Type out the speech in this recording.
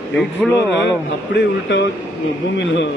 எவ்வளோ ஆழம். அப்படியே உள்டா பூமியில்.